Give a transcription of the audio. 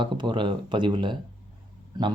பார்க்க போகிற பதிவில் நம்ம.